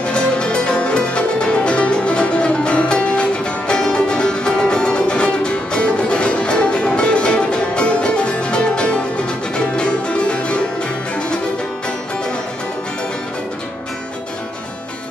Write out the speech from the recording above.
(no speech)